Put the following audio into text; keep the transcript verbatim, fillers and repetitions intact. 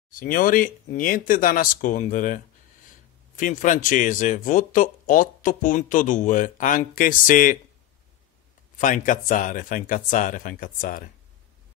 Signori, niente da nascondere. Film francese, voto otto punto due, anche se fa incazzare, fa incazzare, fa incazzare.